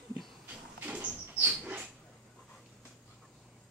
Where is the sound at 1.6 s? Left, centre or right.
Centre.